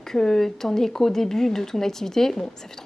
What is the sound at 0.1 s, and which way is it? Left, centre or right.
Speech, centre.